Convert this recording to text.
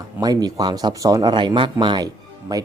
ไม่มีความซับซ้อนอะไรมากมายไม่